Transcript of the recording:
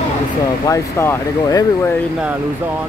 It's a 5-star. They go everywhere in Luzon.